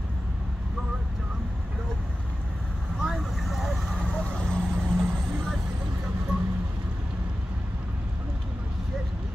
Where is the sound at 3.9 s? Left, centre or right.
Centre.